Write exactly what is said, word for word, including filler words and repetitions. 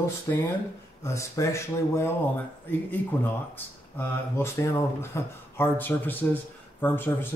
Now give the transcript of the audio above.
Stand especially well on Equinox. Uh, will stand on hard surfaces, firm surfaces.